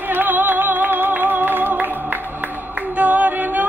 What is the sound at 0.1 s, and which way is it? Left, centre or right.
Flamenco, right.